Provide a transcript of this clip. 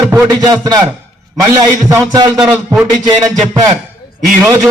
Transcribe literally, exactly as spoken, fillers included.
పోటీ చేస్తున్నారు. మళ్ళీ ఐదు సంవత్సరాల తర్వాత పోటీ చేయనని చెప్పారు. ఈ రోజు.